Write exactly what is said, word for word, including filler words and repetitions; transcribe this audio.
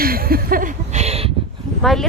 My